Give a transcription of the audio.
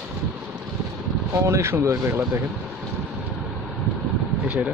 অনেক সুন্দর একটা কালার দেখেন এই শাড়িটা।